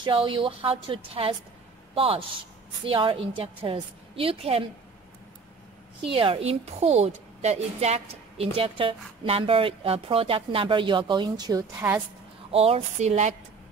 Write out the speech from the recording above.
Show you how to test Bosch CR injectors. You can here input the exact injector number, product number you are going to test, or select.